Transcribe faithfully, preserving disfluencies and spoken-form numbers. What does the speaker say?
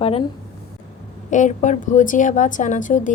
পারেন। এরপর ভুজিয়া বা চানাচুর দিয়ে।